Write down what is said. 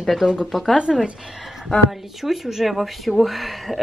Себя долго показывать. Лечусь уже вовсю.